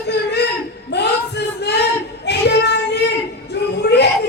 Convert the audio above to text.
Özgürlüğün, bağımsızlığın, egemenliğin, cumhuriyet.